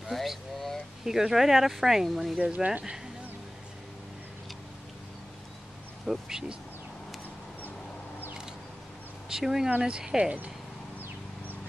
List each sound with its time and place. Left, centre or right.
0.1 s a sound: centre
1.0 s speech: centre
2.4 s speech: centre
6.0 s speech: centre
9.3 s speech: centre